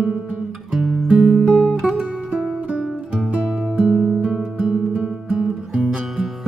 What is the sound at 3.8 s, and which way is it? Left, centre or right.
Music, centre.